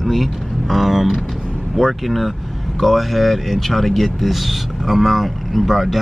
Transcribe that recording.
Working to go ahead and try to get this amount brought down.